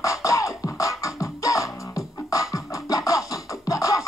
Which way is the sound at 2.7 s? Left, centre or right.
Left.